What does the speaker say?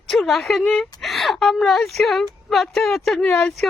কিছু রাখেনি। আমরা আজকে বাচ্চা কাচ্চা নিয়ে আজকে।